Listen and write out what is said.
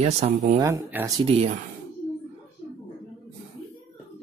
Sambungan LCD ya.